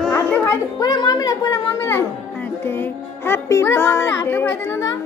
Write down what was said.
हातले खुवाइदिनु पहिला मम्मीलाई, पहिला मम्मीलाई। Happy पहिला मम्मीलाई हातले खुवाइदिनु त।